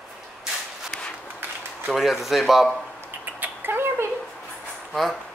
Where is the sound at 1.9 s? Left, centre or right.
Centre.